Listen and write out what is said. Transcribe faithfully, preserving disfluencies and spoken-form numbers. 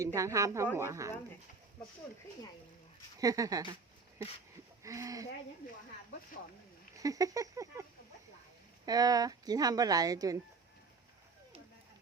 กินทั้งห้ามทั้งหัวอาหาร บักตูนคือใหญ่มันว่ะ แท้ยังหัวหาดบ่สอนหนึ่ง เออ กินห้ามบ่หลายจุน